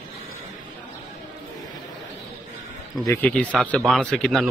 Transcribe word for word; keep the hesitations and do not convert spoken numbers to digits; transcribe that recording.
देखिए कि हिसाब से बाढ़ से कितना।